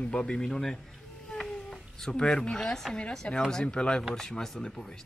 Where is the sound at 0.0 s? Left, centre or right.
Centre.